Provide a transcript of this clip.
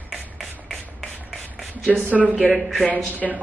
Just sort of get it drenched in